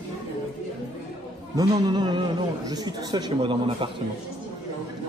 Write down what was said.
Non, non, non, non, non, non, non, je suis tout seul chez moi dans mon appartement.